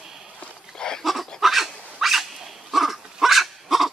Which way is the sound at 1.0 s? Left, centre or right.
Centre.